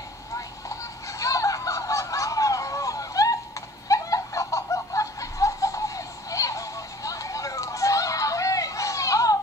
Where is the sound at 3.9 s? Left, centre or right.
Left.